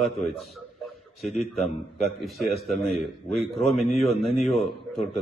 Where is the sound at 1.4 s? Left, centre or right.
Centre.